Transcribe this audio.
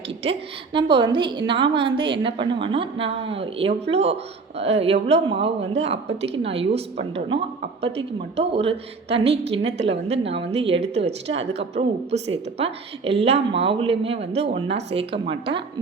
ஆக்கிட்டு நம்ம வந்து நான் வந்து என்ன பண்ணுவேன்னா, நான் எவ்வளோ மாவு வந்து அப்போதைக்கு நான் யூஸ் பண்ணுறேனோ அப்போதைக்கு மட்டும் ஒரு தனி கிண்ணத்தில் வந்து நான் வந்து எடுத்து வச்சுட்டு அதுக்கப்புறம் உப்பு சேர்த்துப்பேன். எல்லா மாவுலேயுமே வந்து ஒன்றா சேர்க்க மாட்டேன்.